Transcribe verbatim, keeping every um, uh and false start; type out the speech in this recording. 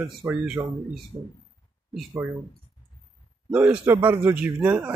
Swojej żony i, swą, i swoją. No jest to bardzo dziwne.